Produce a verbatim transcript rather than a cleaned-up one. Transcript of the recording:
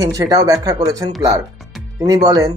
সেটাও ব্যাখ্যা করেছেন ক্লার্ক। তিনি বলেন।